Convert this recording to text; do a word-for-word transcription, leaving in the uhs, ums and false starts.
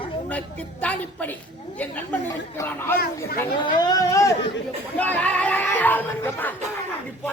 உனக்குத்தான் இப்படி. என் நண்பன் இருக்கிறான், ஆரோக்கிய நண்பன். நீ.